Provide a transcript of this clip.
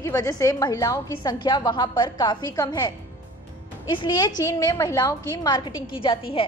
की वजह से महिलाओं की संख्या वहां पर काफी कम है, इसलिए चीन में महिलाओं की मार्केटिंग की जाती है।